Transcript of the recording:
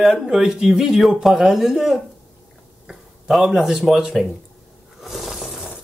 Werden durch die Videoparallele. Darum lasse ich mal schmecken.